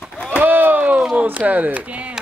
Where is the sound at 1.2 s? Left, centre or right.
Right.